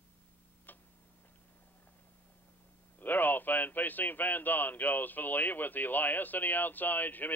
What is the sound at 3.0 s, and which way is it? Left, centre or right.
Speech, left.